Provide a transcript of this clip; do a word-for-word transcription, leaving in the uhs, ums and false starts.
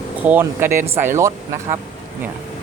โคลนกระเด็นใส่รถนะครับเนี่ย